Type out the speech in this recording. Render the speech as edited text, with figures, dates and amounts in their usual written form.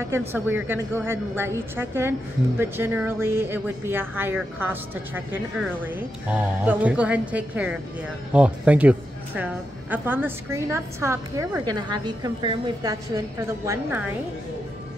In, so we are going to go ahead and let you check in, but generally it would be a higher cost to check in early. But we'll go ahead and take care of you. Oh, thank you. So up on the screen up top here, we're going to have you confirm we've got you in for the one night.